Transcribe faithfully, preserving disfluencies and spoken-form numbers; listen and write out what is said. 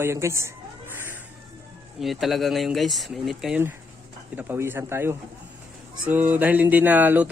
Ayan guys. Init talaga ngayon guys. Mainit ngayon. Pinapawisan tayo. So dahil hindi na luto.